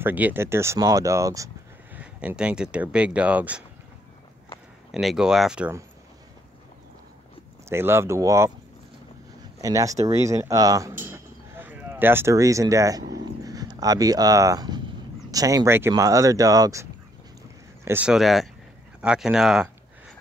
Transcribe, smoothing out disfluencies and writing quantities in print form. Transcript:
Forget that they're small dogs and think that they're big dogs, and they go after them. They love to walk, and that's the reason that I be chain breaking my other dogs, is so that I can.